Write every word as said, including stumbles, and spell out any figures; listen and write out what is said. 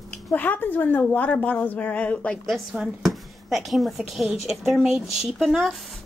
What happens when the water bottles wear out, like this one that came with the cage, if they're made cheap enough,